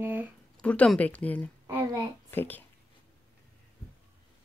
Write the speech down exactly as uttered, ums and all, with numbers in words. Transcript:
Burada mı bekleyelim? Evet. Peki.